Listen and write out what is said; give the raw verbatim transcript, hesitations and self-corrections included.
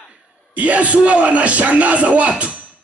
Yesu huwa wanashangaza watu.